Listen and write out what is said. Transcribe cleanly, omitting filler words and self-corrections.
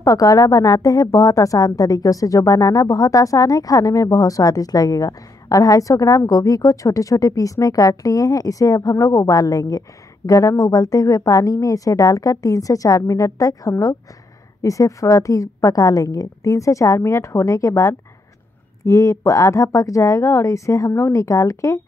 पकौड़ा बनाते हैं बहुत आसान तरीक़ों से, जो बनाना बहुत आसान है, खाने में बहुत स्वादिष्ट लगेगा। 250 ग्राम गोभी को छोटे छोटे पीस में काट लिए हैं। इसे अब हम लोग उबाल लेंगे। गरम उबलते हुए पानी में इसे डालकर 3 से 4 मिनट तक हम लोग इसे पका लेंगे। 3 से 4 मिनट होने के बाद ये आधा पक जाएगा और इसे हम लोग निकाल के।